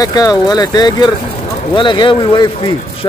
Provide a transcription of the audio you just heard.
ولا تاجر ولا غاوي واقف فيه.